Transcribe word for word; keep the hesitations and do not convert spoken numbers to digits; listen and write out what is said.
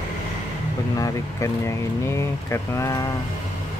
Penarikan yang ini karena.